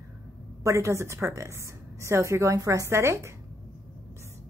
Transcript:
But it does its purpose. So if you're going for aesthetic,